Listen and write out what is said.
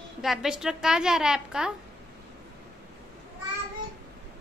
Garbage truck कहाँ जा रहा है आपका?